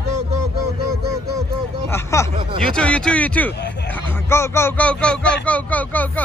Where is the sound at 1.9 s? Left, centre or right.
Centre.